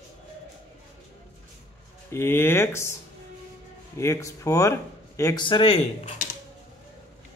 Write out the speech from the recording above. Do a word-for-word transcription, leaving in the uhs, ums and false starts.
X, X for X-ray.